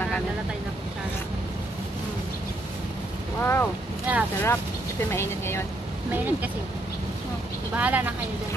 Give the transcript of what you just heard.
Dala tayo ng kutsara. Wow. Yeah. Sarap. Kasi mainit ngayon. Mainit kasi. So, bahala na kayo dyan.